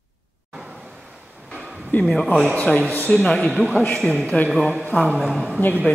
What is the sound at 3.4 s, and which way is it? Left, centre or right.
Speech, centre.